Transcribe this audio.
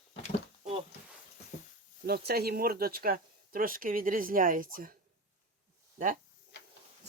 О, ну це і мордочка трошки відрізняється. Да?